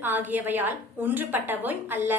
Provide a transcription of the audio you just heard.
ஆகியவையால் ஒன்றுபட்டவை அல்ல.